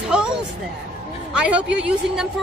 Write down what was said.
Holes there. I hope you're using them for